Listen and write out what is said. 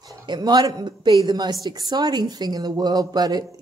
It mightn't be the most exciting thing in the world, but it